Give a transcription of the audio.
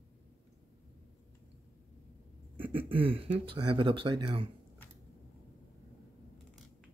Oops, I have it upside down.